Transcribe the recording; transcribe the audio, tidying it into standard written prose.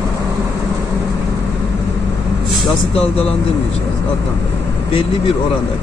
Gazı dalgalandırmayacağız Adnan Bey. Belli bir oranda.